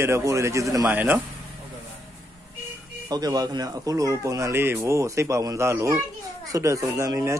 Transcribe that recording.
တော့ကိုလည်းကျေးဇူးတင်ပါတယ်နော်။ ဟုတ်ကဲ့ပါ။ ဟုတ်ကဲ့ပါခင်ဗျာ။အခုလိုပုံစံလေးတွေကိုစိတ်ပါဝင်စားလို့စွတ်တဲ့စုံစမ်းမေးမြန်း